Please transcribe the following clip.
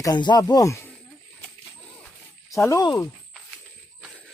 Cansado. Salud.